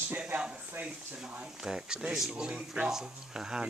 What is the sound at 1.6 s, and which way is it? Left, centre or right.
Speech, right.